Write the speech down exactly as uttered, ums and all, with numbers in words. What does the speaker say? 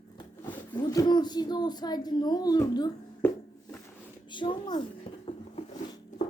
Bu drone sizde olsaydı ne olurdu? Bir şey olmazdı.